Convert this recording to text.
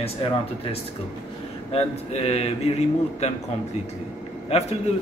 Around the testicle, and we removed them completely. After the